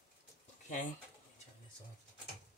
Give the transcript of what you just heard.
Okay, let me turn this off.